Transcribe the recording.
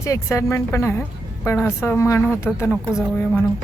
Excitement पण आहे, पण असं मन होतं तर नको जाऊया म्हणून.